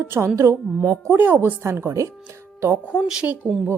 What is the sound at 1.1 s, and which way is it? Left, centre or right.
Speech, right.